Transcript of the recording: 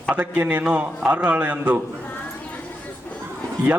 ಅದಕ್ಕೆ ನೀನು ಅರ್ಹಳು ಎಂದು.